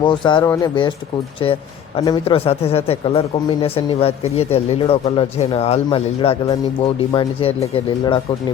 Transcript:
બહુ સારો અને બેસ્ટ ખૂટ છે. અને મિત્રો, સાથે સાથે કલર કોમ્બિનેશનની વાત કરીએ તો લીલડો કલર છે અને હાલમાં લીલડા કલરની બહુ ડિમાન્ડ છે, એટલે કે લીલડા ખૂટની.